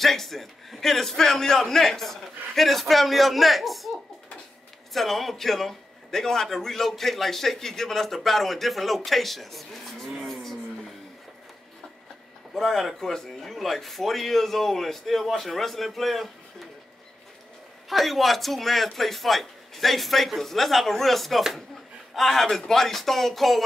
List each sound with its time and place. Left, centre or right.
0.0 s a man's voice: centre
4.9 s a man's voice: centre
12.5 s a man's voice: centre
17.8 s a man's voice: centre